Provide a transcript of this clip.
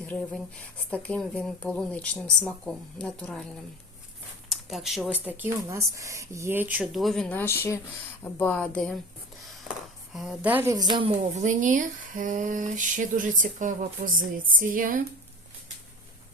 Гривень з таким він полуничним смаком натуральним. Так що ось такі у нас є чудові наші БАДи. Далі в замовленні ще дуже цікава позиція.